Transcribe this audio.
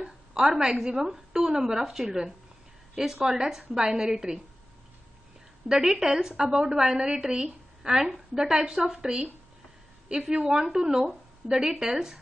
Or maximum two number of children is called as binary tree. The details about binary tree and the types of tree, if you want to know the details,